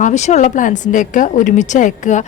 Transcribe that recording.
ആവശ്യമുള്ള പ്ലാന്റ്സിന്റെയൊക്കെ ഒരുമിച്ച് അയക്കുക.